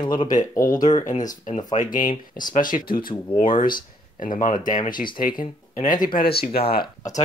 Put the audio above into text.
A little bit older in the fight game, especially due to wars and the amount of damage he's taken. In Antipattos, you got a